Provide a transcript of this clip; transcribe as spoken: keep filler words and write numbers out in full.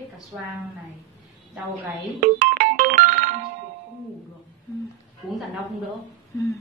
Cả xoang này, đau gáy, không chịu được, không ngủ được, Ừ. uống giảm đau không đỡ. Ừ.